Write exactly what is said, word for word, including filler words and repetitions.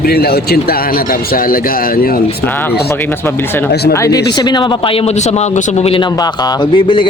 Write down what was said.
Bili nila, otsentahan na tapos sa alagaan yun. Mas mabilis. Ah, kumbaga mas mabilis ano. Mas mabilis. Ah, ibig sabihin na mapapayo mo doon sa mga gusto bumili ng baka. Pag bibili.